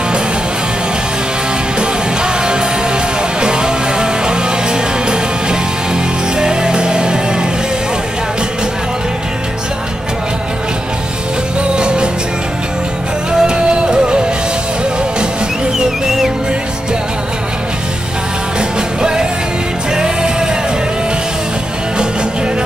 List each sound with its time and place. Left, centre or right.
1.8 s music: right
6.3 s music: centre
11.7 s music: right
13.3 s music: right
18.6 s music: right